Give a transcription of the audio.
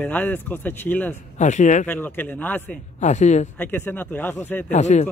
Novedades, cosas chilas. Así es. Pero lo que le nace. Así es. Hay que ser natural, José. Te Así es.